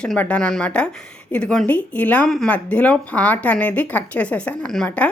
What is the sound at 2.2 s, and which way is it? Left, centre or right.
Speech, centre.